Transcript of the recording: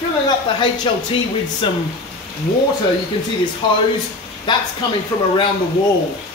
Filling up the HLT with some water, you can see this hose, that's coming from around the wall.